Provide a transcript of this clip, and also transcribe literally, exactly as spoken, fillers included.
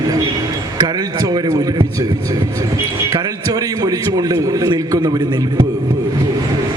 കരൾച്ചോര ഒലിപ്പിച്ച്, കരൾച്ചോരയും ഒലിച്ചുകൊണ്ട് നിൽക്കുന്ന ഒരു നിൽപ്പ്.